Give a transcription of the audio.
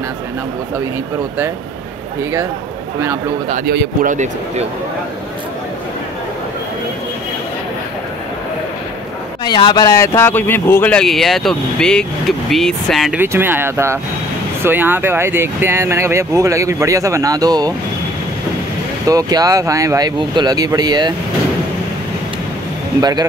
सहना वो सब यहीं पर होता है, ठीक है। तो मैंने आप लोगों को बता दिया, ये पूरा देख सकते हो। मैं यहाँ पर आया था, कुछ मुझे भूख लगी है तो big B sandwich में आया था। सो यहाँ पे भाई देखते हैं, मैंने कहा भैया भूख लगी कुछ बढ़िया सा बना दो। तो क्या खाएं भाई, भूख तो लगी पड़ी है। बर्गर।